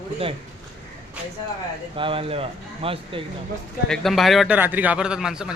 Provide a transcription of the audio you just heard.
कुठे आहे? काय बांधले बा, मस्त एकदम. एकदम भारी वाटतं. रात्री घाबरतात माणसं. म्हणजे.